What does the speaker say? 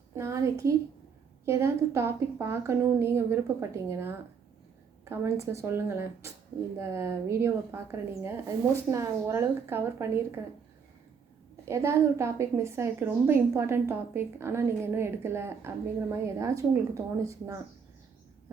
நாளைக்கு ஏதாவது டாபிக் பார்க்கணுன்னு நீங்கள் விருப்பப்பட்டீங்கன்னா கமெண்ட்ஸில் சொல்லுங்களேன். இந்த வீடியோவை பார்க்குற நீங்கள் ஆல்மோஸ்ட் நான் ஓரளவுக்கு கவர் பண்ணியிருக்கிறேன். ஏதாவது ஒரு டாபிக் மிஸ் ஆகிருக்கு, ரொம்ப இம்பார்ட்டண்ட் டாபிக், ஆனால் நீங்கள் இன்னும் எடுக்கலை அப்படிங்கிற மாதிரி ஏதாச்சும் உங்களுக்கு தோணுச்சுன்னா.